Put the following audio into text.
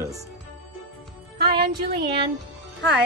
Hi, I'm Julianne. Hi,